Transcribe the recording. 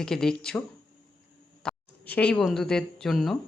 থেকে দেখছো, সেই বন্ধুদের জন্য।